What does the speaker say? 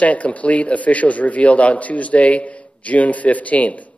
Complete, officials revealed on Tuesday, June 15th.